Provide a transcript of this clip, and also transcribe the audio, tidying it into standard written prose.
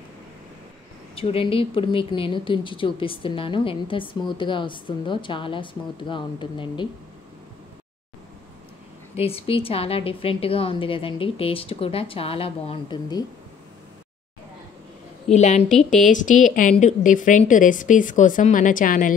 చూడండి, ఇప్పుడు మీకు నేను తుంచి చూపిస్తున్నాను ఎంత స్మూత్గా వస్తుందో. చాలా స్మూత్గా ఉంటుందండి. రెసిపీ చాలా డిఫరెంట్గా ఉంది కదండి, టేస్ట్ కూడా చాలా బాగుంటుంది. ఇలాంటి tasty and different recipes కోసం మన ఛానల్.